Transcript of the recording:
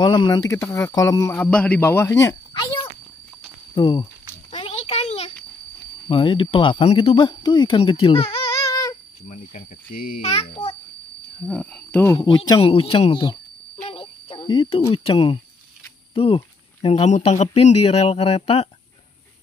Kolam nanti kita ke kolam Abah di bawahnya. Ayo. Tuh. Mana ikannya? Nah, ya dipelakan gitu, Bah. Tuh ikan kecil tuh. Cuman ikan kecil. Takut. Nah, tuh uceng, uceng tuh. Mana uceng? Itu uceng. Tuh, yang kamu tangkepin di rel kereta.